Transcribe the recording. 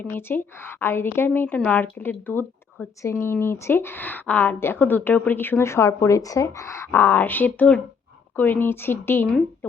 নিয়েছি। আর এদিকে আমি একটা নারকেলের দুধ হচ্ছে নিয়ে নিয়েছি। আর দেখো দুধটার উপরে কি সুন্দর সর পড়েছে। আর সেদ্ধ করে নিয়েছি ডিম। তো।